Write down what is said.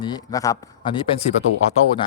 นี้นะครับ อันนี้เป็น 4 ประตูออโต้นะ